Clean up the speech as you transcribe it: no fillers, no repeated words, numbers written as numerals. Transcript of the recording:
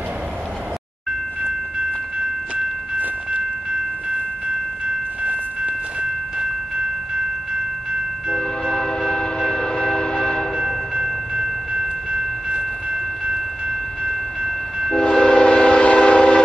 (no speech)